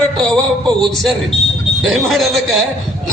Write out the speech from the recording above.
ಅವ್ವ ಅಪ್ಪ ಓದ್ಸ್ಯಾರ್ರಿ. ದಯಮಾಡಿ ಅದಕ್ಕೆ.